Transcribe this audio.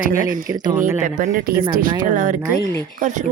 കഴിഞ്ഞാൽ എനിക്കൊരു തോന്നലാണ്, പെപ്പറിന്റെ ടേസ്റ്റ് ഇഷ്ടമുള്ളവർക്ക് കുറച്ച്.